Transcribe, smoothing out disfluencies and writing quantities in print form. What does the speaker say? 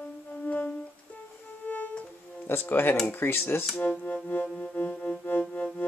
Let's go ahead and increase this.